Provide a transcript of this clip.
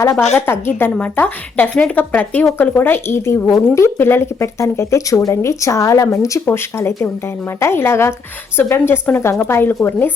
బాగా తగ్గిద్ది అనమాట. డెఫినెట్గా ప్రతి ఒక్కరు కూడా ఇది వండి పిల్లలకి పెడతానికైతే చూడండి, చాలా మంచి పోషకాలు అయితే ఉంటాయన్నమాట. ఇలాగా శుభ్రం చేసుకున్న గంగపాయల కూరని